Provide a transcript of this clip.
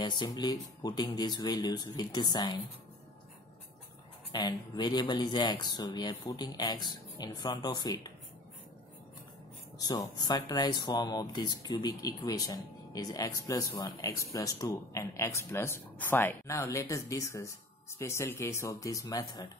We are simply putting these values with the sign, and variable is x, so we are putting x in front of it. So factorized form of this cubic equation is x plus 1, x plus 2 and x plus 5. Now let us discuss special case of this method.